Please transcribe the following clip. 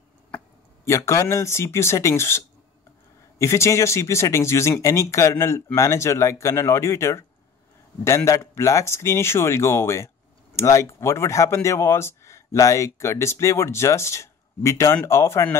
Your kernel CPU settings, if you change your CPU settings using any kernel manager like kernel auditor, then that black screen issue will go away. Like what would happen there was, like display would just be turned off and